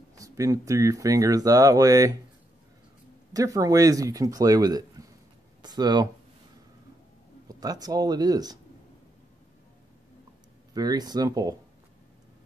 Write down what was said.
Spin it through your fingers that way. Different ways you can play with it. So, but that's all it is. Very simple.